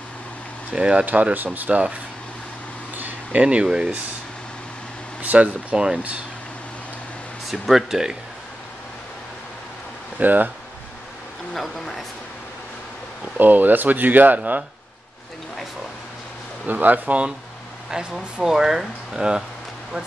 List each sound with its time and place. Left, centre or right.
0.7 s speech: right
1.0 s speech: right
3.0 s a sound: right
3.6 s speech: centre
5.2 s speech: right
7.5 s speech: centre
10.1 s speech: right
11.5 s speech: centre
13.4 s speech: right
16.6 s speech: right
17.9 s speech: centre